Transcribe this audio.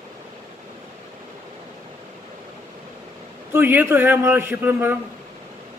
तो ये तो है हमारा क्षिप्रम।